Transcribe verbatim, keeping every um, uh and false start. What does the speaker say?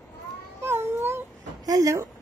Hello.